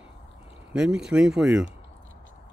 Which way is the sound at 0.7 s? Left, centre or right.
Centre.